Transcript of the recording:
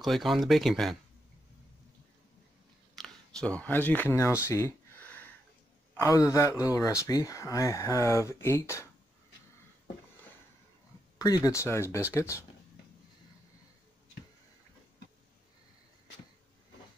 Like on the baking pan. So as you can now see, out of that little recipe, I have 8 pretty good sized biscuits.